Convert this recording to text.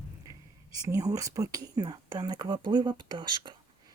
Снігур спокійна та некваплива пташка.